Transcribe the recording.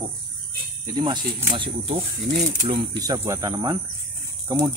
Jadi masih utuh, ini belum bisa buat tanaman. Kemudian